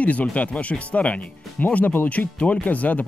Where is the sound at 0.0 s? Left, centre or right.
Left.